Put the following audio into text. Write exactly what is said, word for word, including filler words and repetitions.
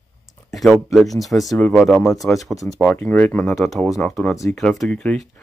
Ich glaube, Legends Festival war damals dreißig Prozent Sparking Rate, man hat da tausendachthundert Siegkräfte gekriegt.